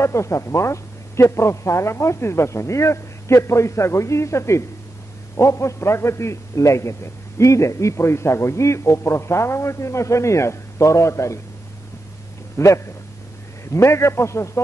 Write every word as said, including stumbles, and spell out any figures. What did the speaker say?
Πρώτος σταθμός και προθάλαμος της μασονίας και προεισαγωγή σε αυτήν, όπως πράγματι λέγεται. Είναι η προεισαγωγή, ο προθάλαμος της μασονίας, το Ρόταρι. Δεύτερο, μέγα ποσοστό.